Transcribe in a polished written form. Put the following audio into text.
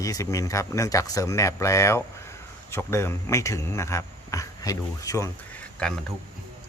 20 มิลครับ เนื่องจากเสริมแหนบแล้ว โช้คเดิมไม่ถึงนะครับให้ดูช่วงการบรรทุก